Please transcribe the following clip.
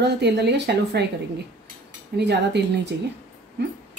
थोड़ा सा तेल डालेगा, शैलो फ्राई करेंगे, यानी ज़्यादा तेल नहीं चाहिए।